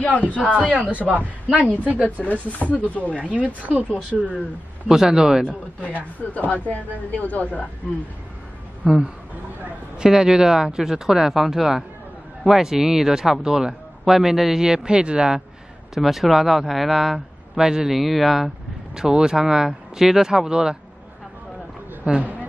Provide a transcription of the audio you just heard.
要你说这样的是吧？那你这个只能是4个座位啊，因为侧座是不算座位的。对呀。 4座啊，这样这是6座是吧？嗯。现在觉得啊，就是拓展房车啊，外形也都差不多了，外面的这些配置啊，什么车窗灶台啦、外置淋浴啊、储物舱啊，其实都差不多了。差不多了。嗯。